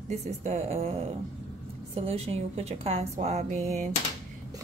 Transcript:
This is the solution you put your cotton swab in.